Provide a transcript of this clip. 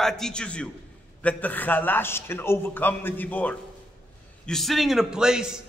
Teaches you that the chalash can overcome the gibor. You're sitting in a place